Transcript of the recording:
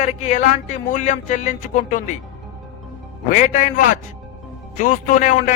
ఎలాంటి మూల్యం చెల్లించుకుంటుంది? Wait and watch, చూస్తూనే ఉండండి.